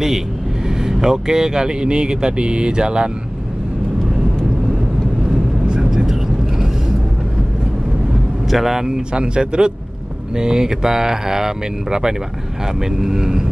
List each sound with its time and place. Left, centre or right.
0.7 s speech: centre
5.7 s vehicle: centre
8.5 s speech: centre